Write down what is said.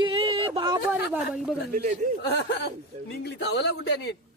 बाबा रे बाबा, ही बघा. निघली चावला कुठे नीट.